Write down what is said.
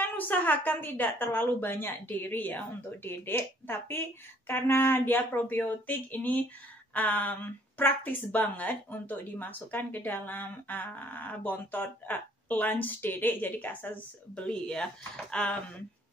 Usahakan tidak terlalu banyak dairy ya untuk Dedek, tapi karena dia probiotik ini praktis banget untuk dimasukkan ke dalam bontot lunch Dedek, jadi Kak Sas beli ya.